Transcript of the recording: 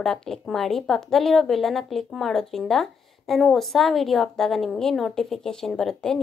ಕೂಡ ಕ್ಲಿಕ್ ಮಾಡಿ. ಪಕ್ಕದಲ್ಲಿರೋ ಬೆಲ್ಲನ್ನು ಕ್ಲಿಕ್ ಮಾಡೋದ್ರಿಂದ ನಾನು ಹೊಸ ವಿಡಿಯೋ ಹಾಕಿದಾಗ ನಿಮಗೆ ನೋಟಿಫಿಕೇಷನ್ ಬರುತ್ತೆ.